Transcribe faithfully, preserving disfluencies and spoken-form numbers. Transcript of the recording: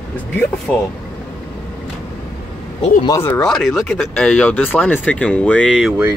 It's beautiful. Oh, Maserati, look at the, hey yo, this line is taking way, way